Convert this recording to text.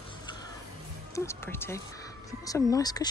That's pretty. They've got some nice cushions.